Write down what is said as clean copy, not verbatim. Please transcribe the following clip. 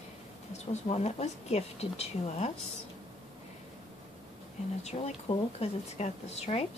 This was one that was gifted to us. And it's really cool because it's got the stripes.